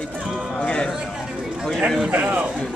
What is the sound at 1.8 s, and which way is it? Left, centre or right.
Speech, centre.